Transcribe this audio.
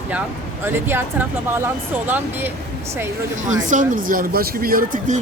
Falan. Öyle diğer tarafla bağlantısı olan bir şey rolüm vardı. İnsandınız yani, başka bir yaratık değil.